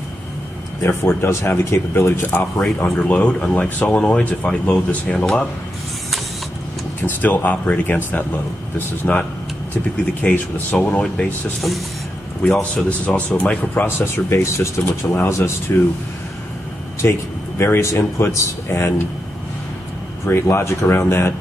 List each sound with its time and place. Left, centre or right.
0.7 s speech: left
2.8 s speech: left
7.0 s speech: left
10.2 s speech: left
12.4 s speech: centre; by 15.5 s left
17.0 s speech: left
20.2 s speech: left